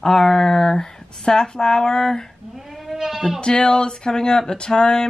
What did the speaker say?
Our safflower, the dill is coming up, the thyme.